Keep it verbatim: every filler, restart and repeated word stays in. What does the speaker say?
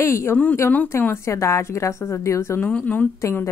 Eu não, eu não tenho ansiedade, graças a Deus, eu não, não tenho.